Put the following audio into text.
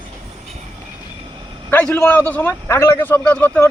কাই ছিল মানে অত সময় এক লাগে সব কাজ করতে।